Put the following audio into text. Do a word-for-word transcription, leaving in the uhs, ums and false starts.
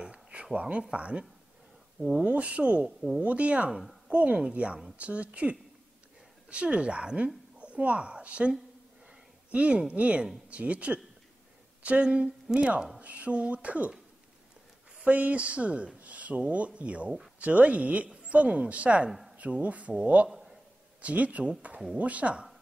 床梵，无数无量供养之具，自然化身，应念即至，真妙殊特，非是所有，则以奉善诸佛及诸菩萨。